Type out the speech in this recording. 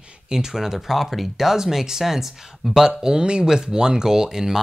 into another property does make sense, but only with one goal in mind.